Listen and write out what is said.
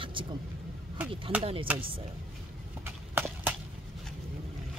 지금 흙이 단단해져 있어요.